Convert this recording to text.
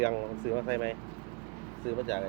รื่องซื้อมาใส่ใหม่ ซื้อมาจาก